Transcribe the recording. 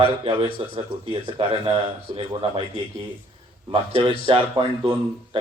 यावेळेस कसरत होती. याचं कारण सुनील बोंडा माहिती आहे की मागच्या वेळेस 4.2.